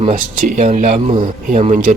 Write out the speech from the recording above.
Masjid yang lama yang menjadi